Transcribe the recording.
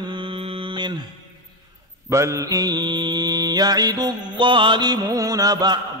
منه، بل إن يعد الظالمون بعضهم.